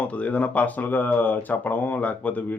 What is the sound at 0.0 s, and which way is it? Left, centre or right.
Speech, left.